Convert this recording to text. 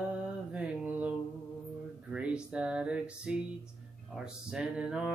Loving Lord, grace that exceeds our sin and our